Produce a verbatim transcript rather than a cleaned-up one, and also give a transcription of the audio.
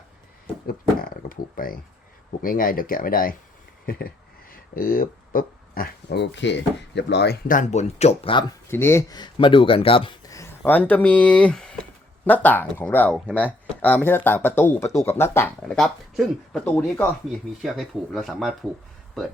อึ๊บอ่าแล้วก็ผูกไป ผูกง่ายๆ เดี๋ยวแกะไม่ได้ อึ๊บปุ๊บอ่ะโอเค เรียบร้อยด้านบนจบครับ ทีนี้มาดูกันครับ มันจะมี หน้าต่างของเราใช่ไหมอ่าไม่ใช่หน้าต่างประตูประตูกับหน้าต่างนะครับ ซึ่งประตูนี้ก็มีมีเชือกให้ผูกเราสามารถผูกเปิด